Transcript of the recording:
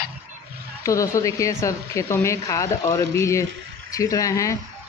तो दोस्तों देखिए, सब खेतों में खाद और बीज छीट रहे हैं।